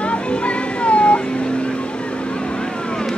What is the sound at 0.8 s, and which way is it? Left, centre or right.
Cat, left.